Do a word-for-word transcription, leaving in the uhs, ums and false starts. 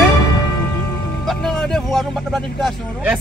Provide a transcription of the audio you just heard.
Pas dans rendez-vous, non, pas dans planification, non.